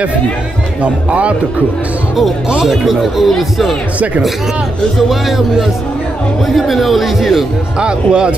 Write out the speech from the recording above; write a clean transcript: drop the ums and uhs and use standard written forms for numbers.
Nephew. I'm Arthur Cooks. Oh, Arthur Cooks' oldest son. Second oldest. And so why haven't us? Where you been all these years? Well, I